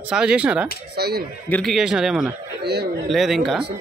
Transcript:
సాగు చేసినారా? గిరికి చేసినారా ఏమన్నా? లేదు ఇంకా.